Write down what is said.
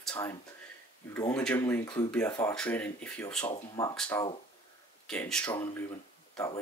Time. You would only generally include BFR training if you're sort of maxed out getting strong and moving that way.